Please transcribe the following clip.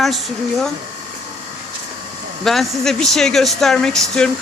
Sürüyor. Ben size bir şey göstermek istiyorum.